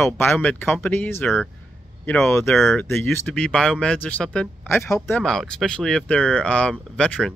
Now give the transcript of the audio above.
Biomed companies, or, you know, they used to be biomeds or something. I've helped them out, especially if they're veterans.